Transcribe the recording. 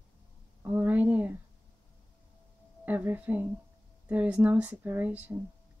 Already everything. There is no separation.